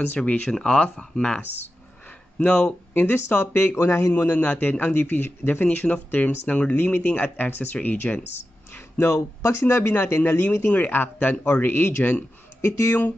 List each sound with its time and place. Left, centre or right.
0.1 s speech: left
2.9 s speech: left
3.7 s speech: left
4.4 s speech: left
6.7 s speech: left
8.7 s speech: left
10.7 s speech: left
12.6 s speech: left